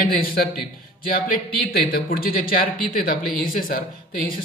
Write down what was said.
The incisor teeth. जे आपले teeth आहेत, पुढचे जे चार टीथ आहेत आपले इन्सेसर, ते.